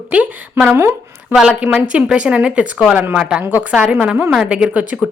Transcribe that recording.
మనము వాళ్ళకి మంచి ఇంప్రెషన్ అనేది తెచ్చుకోవాలన్నమాట. ఇంకొకసారి మనము మన దగ్గరికి వచ్చి.